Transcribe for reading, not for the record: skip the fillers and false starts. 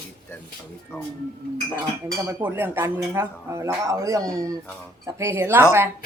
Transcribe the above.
วิตจันทร์ประวิตรของ ไม่เอาไม่ต้องไปพูดเรื่องการเมืองเขาเออเราก็เอาเรื่อง สัพเพเหระไป